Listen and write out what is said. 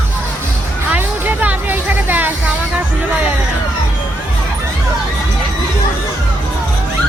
আমি উঠলে তো আমি ওইখানে ব্যাস, আমাকে আর খুঁজে পাওয়া যাবে না।